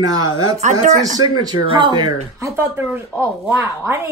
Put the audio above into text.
Nah, that's his signature right there. I thought there was, oh wow. I didn't.